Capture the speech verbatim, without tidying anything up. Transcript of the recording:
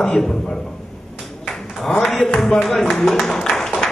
ஆதிய பண்பாடு தான். ஆதிய பண்பாடு தான் இங்க இருக்கு.